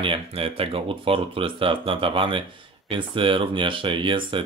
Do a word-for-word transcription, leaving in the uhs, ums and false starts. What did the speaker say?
Tego utworu, który jest teraz nadawany, więc również jest.